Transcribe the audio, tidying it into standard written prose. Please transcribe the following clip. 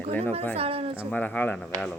એટલે એનો ભાઈ, અમારા હાળાનો ભાઈ. હાલો.